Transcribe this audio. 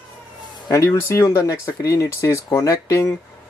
And you will see on the next screen it says connecting.